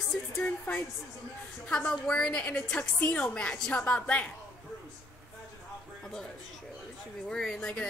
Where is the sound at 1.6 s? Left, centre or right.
Centre.